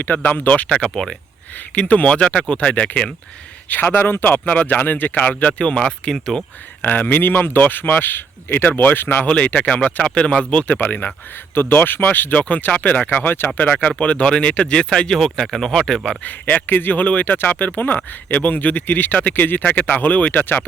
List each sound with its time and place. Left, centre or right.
0.0 s speech: left
3.7 s speech: left
4.4 s speech: left
5.2 s speech: left
5.8 s speech: centre
6.8 s speech: left
9.3 s speech: left
14.0 s speech: left
16.2 s speech: left